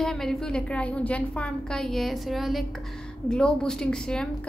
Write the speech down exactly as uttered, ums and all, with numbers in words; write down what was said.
है मैं रिव्यू लेकर आई हूँ जेन फार्म का ये सिरालिक glow boosting serum का।